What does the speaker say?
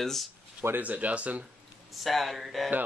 What is it, Justin? Saturday. No.